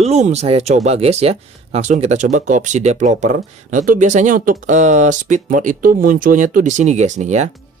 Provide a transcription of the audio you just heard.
Belum saya coba guys ya. Langsung kita coba ke opsi developer. Nah, itu biasanya untuk speed mode itu munculnya tuh di sini guys nih ya.